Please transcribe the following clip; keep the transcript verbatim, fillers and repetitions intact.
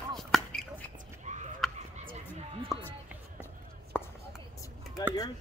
Is that yours?